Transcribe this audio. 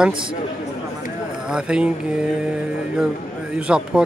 I think you support.